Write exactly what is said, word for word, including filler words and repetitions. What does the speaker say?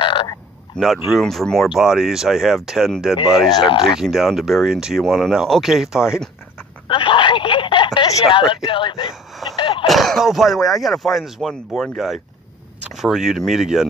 Not room for more bodies. I have ten dead bodies I'm taking down to bury in Tijuana now. Okay, fine. Yeah, that's the only thing. Oh, by the way, I gotta find this one Bourne guy for you to meet again.